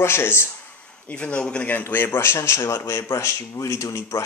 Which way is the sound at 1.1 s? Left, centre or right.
Centre.